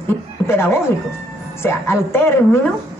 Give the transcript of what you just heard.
Y pedagógicos. O sea, al término.